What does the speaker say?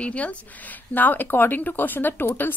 Materials. Now according to question, the total